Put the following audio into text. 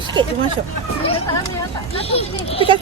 Sikit je masuk. Tapi.